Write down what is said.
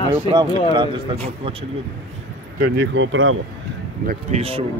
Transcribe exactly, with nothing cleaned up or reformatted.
Imaju pravo, nek rade šta god hoće ljudi. To je njihovo pravo. Nek pišu.